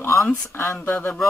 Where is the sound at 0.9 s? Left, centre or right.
Left.